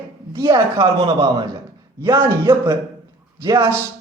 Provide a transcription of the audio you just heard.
Diğer karbona bağlanacak. Yani yapı CH.